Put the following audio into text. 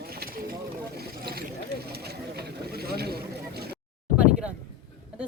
పనికిరాదు. At the.